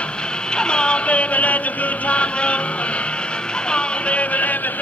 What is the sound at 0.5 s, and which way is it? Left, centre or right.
Music, centre.